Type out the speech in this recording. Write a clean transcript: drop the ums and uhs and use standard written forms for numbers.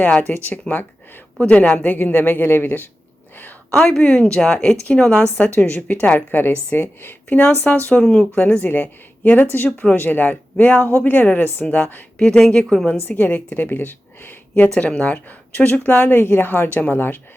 Seyahate çıkmak bu dönemde gündeme gelebilir. Ay boyunca etkin olan Satürn-Jüpiter karesi finansal sorumluluklarınız ile yaratıcı projeler veya hobiler arasında bir denge kurmanızı gerektirebilir. Yatırımlar, çocuklarla ilgili harcamalar.